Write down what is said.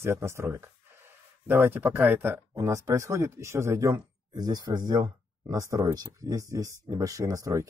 От настроек. Давайте, пока это у нас происходит, еще зайдем здесь в раздел настроечек. Есть здесь небольшие настройки.